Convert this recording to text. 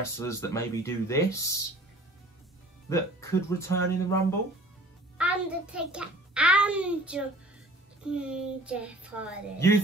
Wrestlers that maybe do this that could return in the Rumble? Undertaker and Jeff Hardy. You